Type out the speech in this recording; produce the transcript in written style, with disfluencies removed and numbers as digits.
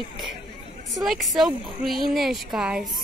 It's like so greenish, guys.